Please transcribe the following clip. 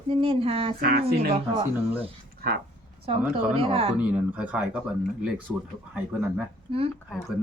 เน้นๆ541นี่บ่พ่อ 541เลย ครับ สองตัว มัน เด้อค่ะ ออกตัวนี้นั่นคล้ายๆกับอันเลขสูตรให้เพิ่นนั่นไหม หืม ให้เพิ่น